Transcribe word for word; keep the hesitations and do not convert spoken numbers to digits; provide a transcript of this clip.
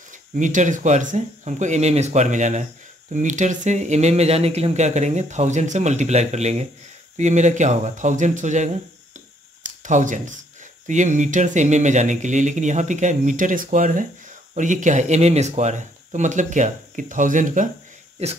Metre square से हमको M M square में जाना है। तो मीटर से एम एम में जाने के लिए हम क्या करेंगे, थाउजेंड से मल्टीप्लाई कर लेंगे। तो ये मेरा क्या होगा, थाउजेंड्स हो जाएगा, थाउजेंड्स। तो ये मीटर से एम एम में जाने के लिए, लेकिन यहाँ पे क्या है, मीटर स्क्वायर है और ये क्या है, M M square है। तो मतलब क्या कि थाउजेंड का।